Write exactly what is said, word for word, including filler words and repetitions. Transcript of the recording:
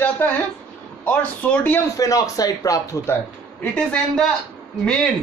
जाता है और सोडियम फेनॉक्साइड प्राप्त होता है। It is in the main.